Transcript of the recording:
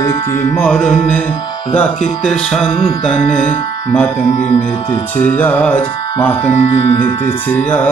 কি মরণে রাখিতে সন্তানে, মাতঙ্গী মেতেছে আজ, মাতঙ্গী মেতেছে।